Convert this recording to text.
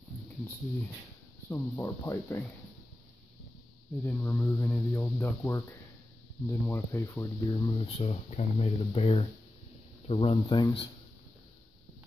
You can see some of our piping. They didn't remove any of the old ductwork and didn't want to pay for it to be removed, so kind of made it a bear to run things.